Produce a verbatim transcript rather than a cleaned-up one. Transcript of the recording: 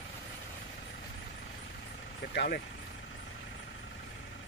Bật cao lên.